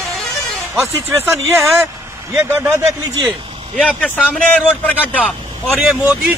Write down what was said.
और सिचुएशन ये है, ये गड्ढा देख लीजिए, ये आपके सामने है रोड पर गड्ढा, और ये मोदी।